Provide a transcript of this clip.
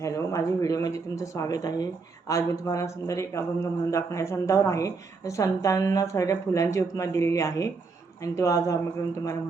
Hello, माझ्या व्हिडिओमध्ये तुमचं स्वागत आहे. आज मी तुम्हाला सुंदर एक अभंग म्हणून दाखवणार आहे. संतावर आहे. संतांना सगळ्या फुलांची उपमा दिलेली आहे आणि तो आज अभंग मी तुम्हाला.